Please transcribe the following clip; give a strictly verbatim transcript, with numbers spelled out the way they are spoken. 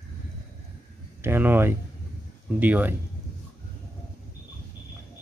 Tan y dy.